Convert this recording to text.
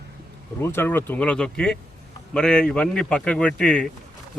Rules అని కూడా తుంగలో దొక్కి మరి ఇవన్నీ పక్కకు పెట్టి.